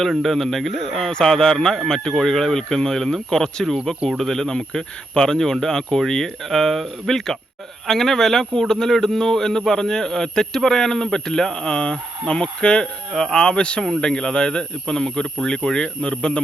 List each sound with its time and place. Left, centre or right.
0.0 s speech: centre; by 16.4 s left